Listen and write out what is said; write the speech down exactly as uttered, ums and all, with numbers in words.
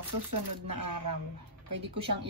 Susunod na araw. Pwede ko siyang